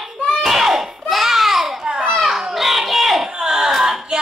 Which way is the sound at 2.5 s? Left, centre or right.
Centre.